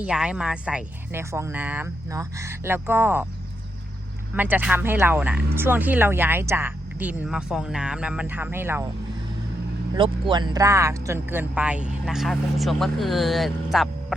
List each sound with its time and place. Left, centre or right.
0.0 s speech: centre
4.4 s speech: centre
9.9 s speech: centre